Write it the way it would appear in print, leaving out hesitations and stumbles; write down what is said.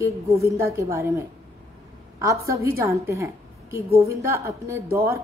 के गोविंदा के बारे में। आप सभी जानते हैं कि गोविंदा अपने दौर।